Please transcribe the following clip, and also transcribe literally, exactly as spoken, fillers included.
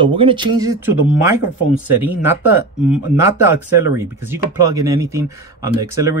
So we're gonna change it to the microphone setting, not the not the auxiliary, because you can plug in anything on the auxiliary.